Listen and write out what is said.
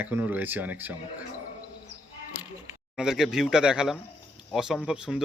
এখনও রয়েছে অনেক চমক। আপনাদেরকে ভিউটা দেখালাম, অসম্ভব সুন্দর।